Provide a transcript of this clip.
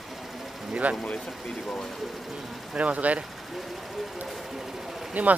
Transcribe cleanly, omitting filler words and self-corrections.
9. Udah mulai sepi di bawah ya. Udah masuk aja deh. Ini.